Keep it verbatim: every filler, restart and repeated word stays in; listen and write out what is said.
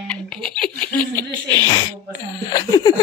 इनको शुरू से इनको पसंद है।